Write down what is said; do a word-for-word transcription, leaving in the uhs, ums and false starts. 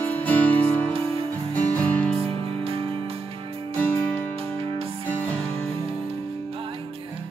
(no speech)